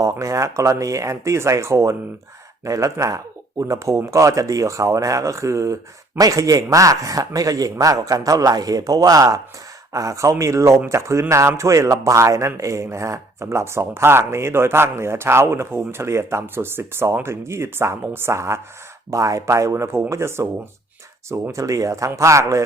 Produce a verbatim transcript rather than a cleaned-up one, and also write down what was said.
อกนะฮะกรณีแอนตี้ไซโคลน ในลักษณะอุณหภูมิก็จะดีกว่าเขานะฮะก็คือไม่เขย่งมากฮะไม่เขย่งมากกว่ากันเท่าไหร่เหตุเพราะว่า เขามีลมจากพื้นน้ำช่วยระบายนั่นเองนะฮะสำหรับสองภาคนี้โดยภาคเหนือเช้าอุณหภูมิเฉลี่ยต่ำสุด สิบสองถึงยี่สิบสาม องศา บ่ายไปอุณหภูมิก็จะสูง สูงเฉลี่ยทั้งภาคเลย